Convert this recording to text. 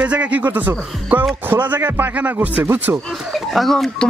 এই জায়গায় কি করতেছো? কয় ও খোলা জায়গায় পায়খানা করছে, বুঝছো? এখন।